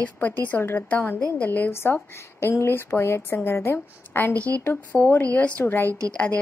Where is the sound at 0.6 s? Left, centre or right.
Left.